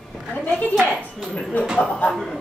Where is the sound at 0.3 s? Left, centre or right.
Left.